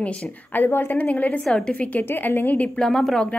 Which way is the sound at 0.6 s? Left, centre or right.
Left.